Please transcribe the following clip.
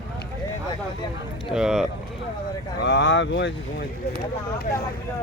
তো। ঘুমাইছি ঘুমাইছি।